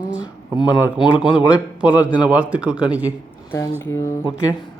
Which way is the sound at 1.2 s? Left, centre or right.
Centre.